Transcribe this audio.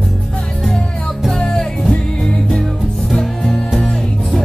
Але they hear you say.